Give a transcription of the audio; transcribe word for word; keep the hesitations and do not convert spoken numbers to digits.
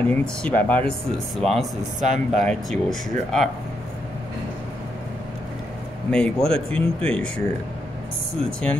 零七百八十四，死亡是三百九十二。美国的军队是四千。